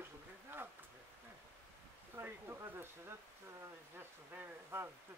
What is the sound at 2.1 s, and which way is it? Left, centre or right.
Speech, right.